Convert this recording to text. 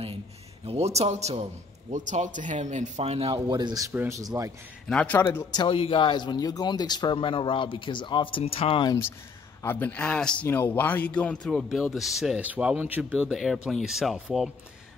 And we'll talk to him. We'll talk to him and find out what his experience was like. And I try to tell you guys, when you're going the experimental route, because oftentimes I've been asked, you know, why are you going through a build assist? Why won't you build the airplane yourself? Well,